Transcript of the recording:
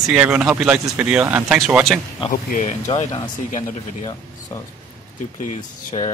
See everyone, I hope you liked this video and thanks for watching. I hope you enjoyed, and I'll see you again in another video. So do please share.